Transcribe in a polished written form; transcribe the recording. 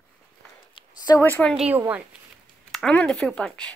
So which one do you want? I want the fruit punch.